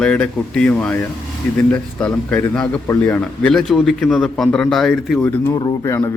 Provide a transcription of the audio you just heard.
കുട്ടിയുമായ ഇതിന്റെ സ്ഥലം കരുനാഗപ്പള്ളിയാണ്. വില ചോദിക്കുന്നത് 12,100 രൂപയാണ്.